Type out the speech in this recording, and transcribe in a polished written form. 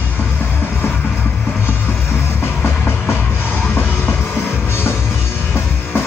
(no speech)